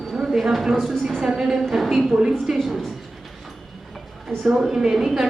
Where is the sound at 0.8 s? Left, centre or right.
Centre.